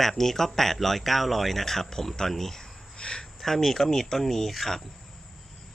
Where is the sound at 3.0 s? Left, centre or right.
Left.